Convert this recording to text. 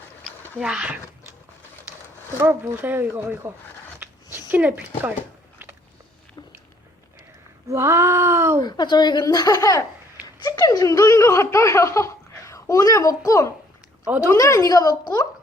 야, 이걸 보세요, 이거. 치킨의 빛깔. 와우. 아, 저희 근데 치킨 중독인 것 같아요. 오늘 먹고, 오늘은 이거 먹고.